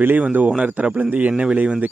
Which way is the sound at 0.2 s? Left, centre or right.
Right.